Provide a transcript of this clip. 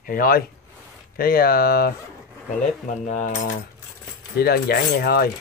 Thì thôi, cái clip mình chỉ đơn giản vậy thôi.